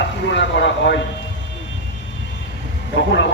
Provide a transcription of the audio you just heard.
তুলনা করা হয় তখন।